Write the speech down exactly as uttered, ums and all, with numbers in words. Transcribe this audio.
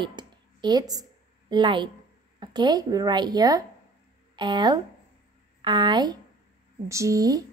It's light. Okay, we write here L I G.